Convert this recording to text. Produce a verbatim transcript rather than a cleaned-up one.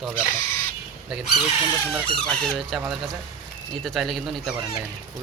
হবে আপনার। দেখেন, খুবই সুন্দর সুন্দর কিছু পাখি রয়েছে আমাদের কাছে, নিতে চাইলে কিন্তু নিতে পারেন। দেখেন।